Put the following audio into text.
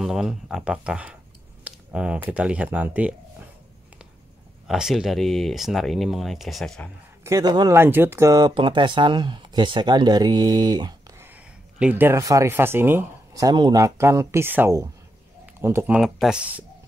Teman-teman, apakah kita lihat nanti hasil dari senar ini mengenai gesekan. Oke teman-teman, lanjut ke pengetesan gesekan dari leader Varifast ini. Saya menggunakan pisau untuk mengetes.